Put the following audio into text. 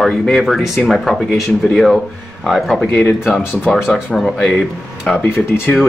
You may have already seen my propagation video. I propagated some flower stalks from a B-52.